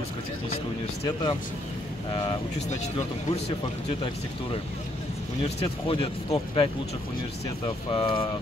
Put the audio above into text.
Технического университета. Учусь на четвертом курсе факультета архитектуры. Университет входит в топ-5 лучших университетов.